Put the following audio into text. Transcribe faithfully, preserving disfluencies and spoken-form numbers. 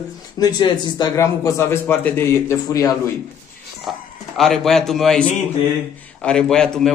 Nu-i cereți Instagram-ul, că o să aveți parte de, de furia lui. Are băiatul meu aici. Minte. Are băiatul meu.